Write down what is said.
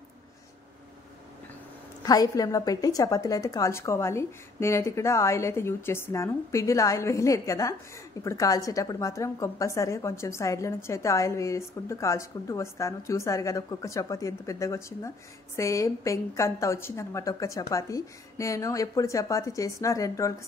High ఫ్లేమ్లో పెట్టి చపాతీలు అయితే కాల్చుకోవాలి. నేనైతే ఇక్కడ ఆయిల్ అయితే యూజ్ చేస్తున్నాను. పిండిలో ఆయిల్ వేయలేదు కదా, ఇప్పుడు కాల్చేటప్పుడు మాత్రం కంపల్సరీగా కొంచెం సైడ్ల నుంచి అయితే ఆయిల్ వేసుకుంటూ కాల్చుకుంటూ వస్తాను. చూసారు కదా ఒక్కొక్క చపాతీ ఎంత పెద్దగా వచ్చిందో, సేమ్ పెంక్ అంతా వచ్చిందనమాట ఒక్క చపాతీ. నేను ఎప్పుడు చపాతీ చేసినా 2 రోజులకు.